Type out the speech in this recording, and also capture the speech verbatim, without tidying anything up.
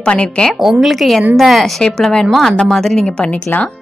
பண்ணியிருக்கேன். உங்களுக்கு எந்த ஷேப்பில் வேணுமோ அந்த மாதிரி நீங்கள் பண்ணிக்கலாம்.